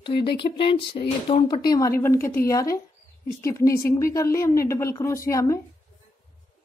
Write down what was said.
तो ये देखिए फ्रेंड्स, ये तोड़ पट्टी हमारी बन के तैयार है। इसकी फिनिशिंग भी कर ली हमने डबल क्रोशिया में।